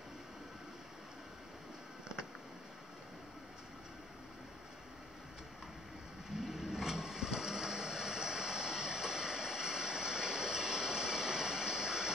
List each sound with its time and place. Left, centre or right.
6.4 s vehicle: centre